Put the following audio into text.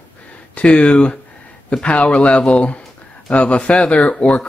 to the power level of a Feather or